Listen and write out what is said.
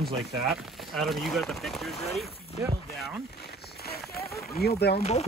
Like that. Adam, you got the pictures ready? Kneel down. Kneel down, both.